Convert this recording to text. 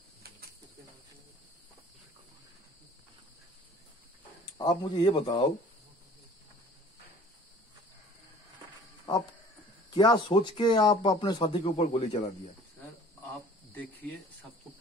आप मुझे ये बताओ, आप क्या सोच के आप अपने साथी के ऊपर गोली चला दिया? सर आप देखिए, सबको।